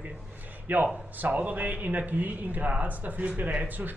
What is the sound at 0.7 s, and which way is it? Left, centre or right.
A man's voice, right.